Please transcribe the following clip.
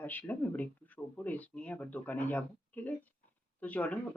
আসলাম, এবার একটু শোবো, রেস্ট নিয়ে আবার দোকানে যাব, ঠিক আছে? তো চলো।